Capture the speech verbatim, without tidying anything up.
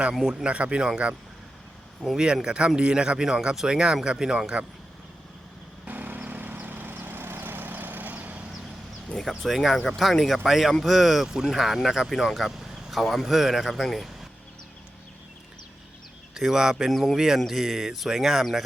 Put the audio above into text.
น้ำมุดนะครับ พี่น้องครับ วงเวียนกับถ้ำดีนะครับ พี่น้องครับสวยงามครับพี่น้องครับ นี่ครับสวยงามครับทางนี้ก็ไปอำเภอขุนหารนะครับ พี่น้องครับ เขาอำเภอนะครับทางนี้ ถือว่าเป็นวงเวียนที่สวยงามนะครับ